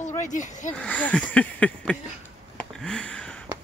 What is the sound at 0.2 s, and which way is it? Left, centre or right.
Speech, left.